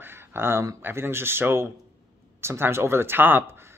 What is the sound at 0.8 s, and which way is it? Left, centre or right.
Speech, right.